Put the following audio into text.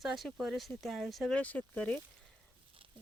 अशी परिस्थिती आहे. सगळे शेतकरी.